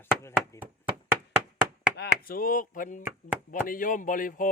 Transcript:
สุกหรือลาบดิบ ลาบสุกเพิ่นบ่นิยมบริโภ